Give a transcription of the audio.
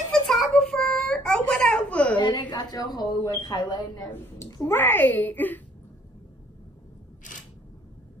Photographer or whatever. And it got your whole like highlight and everything. Right.